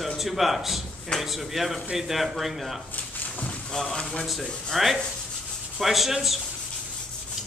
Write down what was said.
So $2. Okay, so if you haven't paid that, bring that on Wednesday. All right? Questions?